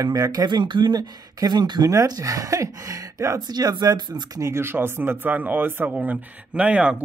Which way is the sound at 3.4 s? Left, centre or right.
Right.